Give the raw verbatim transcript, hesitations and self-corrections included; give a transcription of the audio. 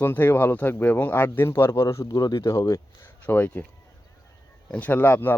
থেকে ভালো থাকবে এবং আট দিন পর পর ওষুধগুলো দিতে হবে সবাইকে ইনশাল্লাহ। আপনার।